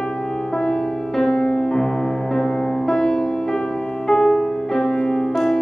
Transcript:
(no speech)